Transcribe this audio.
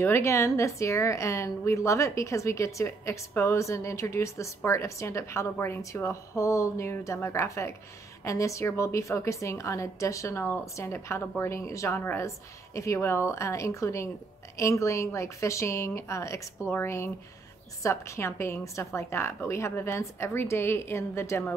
Do it again this year, and we love it because we get to expose and introduce the sport of stand-up paddleboarding to a whole new demographic. And this year we'll be focusing on additional stand-up paddleboarding genres, if you will, including angling, like fishing, exploring, SUP camping, stuff like that. But we have events every day in the demo.